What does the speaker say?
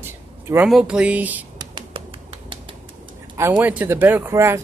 Drumroll please. I went to the Bettercraft.